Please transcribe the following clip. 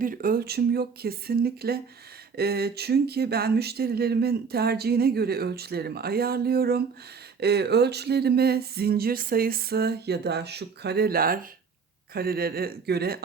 Bir ölçüm yok kesinlikle. Çünkü ben müşterilerimin tercihine göre ölçülerimi ayarlıyorum. Ölçülerimi zincir sayısı ya da şu karelere göre.